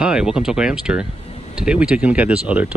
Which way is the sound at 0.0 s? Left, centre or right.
Centre.